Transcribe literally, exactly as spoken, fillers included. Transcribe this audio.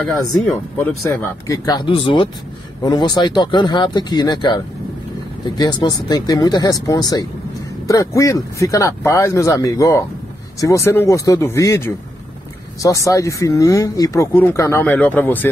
Devagarzinho, ó, pode observar, porque carro dos outros, eu não vou sair tocando rápido aqui, né, cara? Tem que ter responsa, tem que ter muita responsa aí. Tranquilo? Fica na paz, meus amigos, ó. Se você não gostou do vídeo, só sai de fininho e procura um canal melhor pra você.